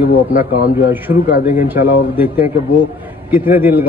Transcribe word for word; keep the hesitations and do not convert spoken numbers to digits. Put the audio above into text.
वो अपना काम जो है शुरू कर देंगे इंशाल्लाह। और देखते हैं कि वो कितने दिन लगा।